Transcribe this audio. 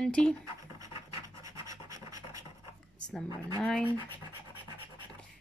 It's number 9.